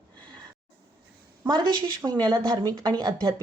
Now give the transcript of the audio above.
मार्गशीर्ष महिन्याला धार्मिक आणि आध्यात्मिक.